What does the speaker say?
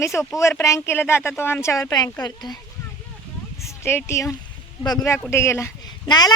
मी सोपूवर prank केलं तर आता तो आमच्यावर प्रँक करतोय. स्टेट येऊन बघूया कुठे गेला. नाही.